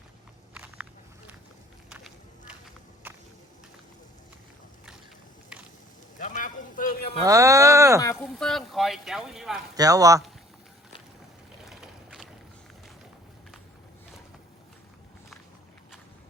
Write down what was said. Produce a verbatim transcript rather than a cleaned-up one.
อย่ามาคุมเติงอย่ามา เออ มาคุมเติงคอยแจ๋วอีหลีว่ะ แจ๋ววะ